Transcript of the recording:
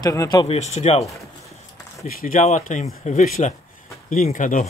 Internetowy jeszcze działa. Jeśli działa, to im wyślę linka do